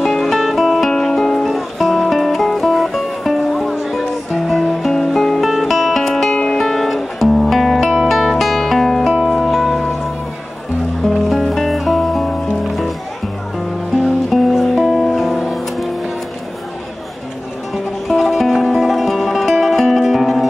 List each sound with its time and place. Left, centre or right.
0.0 s music: centre
6.3 s music: centre
6.6 s music: centre
9.1 s music: centre
9.4 s music: centre
11.1 s music: centre
14.3 s music: centre
18.0 s music: centre